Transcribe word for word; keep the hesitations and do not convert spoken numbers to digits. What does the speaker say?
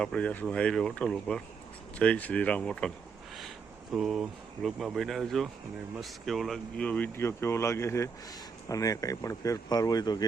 આપણે જઈશું highway hotel ઉપર, જય શ્રી રામ હોટલ. તો બ્લોગમાં બન્યા રહેજો અને મસ્ત કેવો લાગ્યો વિડીયો, કેવો લાગે છે અને કંઈ પણ ફેરફાર હોય તો.